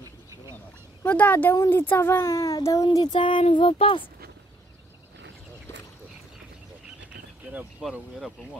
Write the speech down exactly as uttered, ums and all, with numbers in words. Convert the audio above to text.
Bă, da, de undița mea, de undița mea nu vă pasă? Era bară, era pe moară.